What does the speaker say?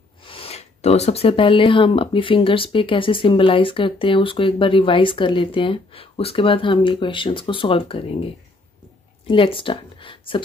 तो सबसे पहले हम अपनी फिंगर्स पे कैसे सिंबलाइज करते हैं उसको एक बार रिवाइज कर लेते हैं, उसके बाद हम ये क्वेश्चंस को सॉल्व करेंगे। Let's start.